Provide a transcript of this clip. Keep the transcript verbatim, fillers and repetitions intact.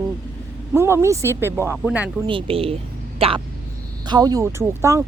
มึงบ่มีสิทธิ์ไปบอกผู้นั้นผู้นี้ไปกลับ เขาอยู่ถูกต้อง